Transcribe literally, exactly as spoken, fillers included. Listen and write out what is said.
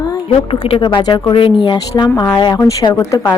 হোক, টুকিটাকি বাজার করে নিয়ে আসলাম, আর এখন শেয়ার করতে পারবো।